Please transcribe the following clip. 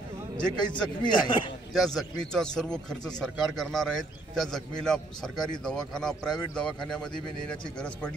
जे काही जखमी आहे त्या जखमीचा सर्व खर्च सरकार करणार आहेत. त्या जखमीला सरकारी दवाखाना, प्रायव्हेट दवाखान्यामध्ये बी नेण्याची गरज पडली.